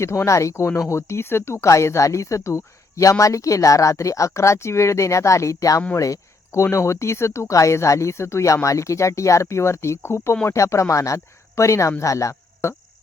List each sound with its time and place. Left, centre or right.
0.0 s speech: left
6.0 s speech: left